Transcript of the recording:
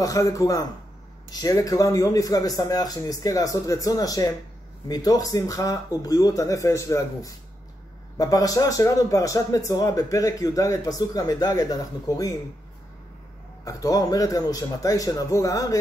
וברכה לכולם. שיהיה לכולם יום נפלא ושמח, שנזכה לעשות רצון השם מתוך שמחה ובריאות הנפש והגוף. בפרשה שלנו, בפרשת מצורע, בפרק י"ד פסוק ל"ד, אנחנו קוראים, התורה אומרת לנו שמתי שנבוא לארץ,